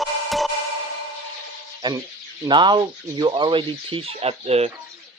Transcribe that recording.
And now you already teach at the